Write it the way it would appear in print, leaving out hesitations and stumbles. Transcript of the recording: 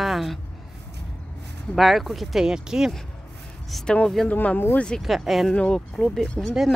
Barco que tem aqui. Estão ouvindo uma música, é no Clube 1B9.